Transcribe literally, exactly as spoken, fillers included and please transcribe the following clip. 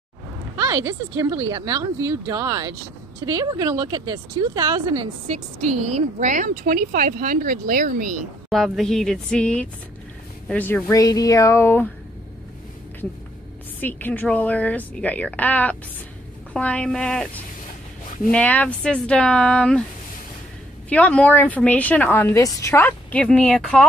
Hi, this is Kimberly at Mountain View Dodge. Today we're gonna look at this two thousand sixteen Ram twenty-five hundred Laramie. Love the heated seats. There's your radio, con- seat controllers, you got your apps, climate, nav system. If you want more information on this truck, give me a call.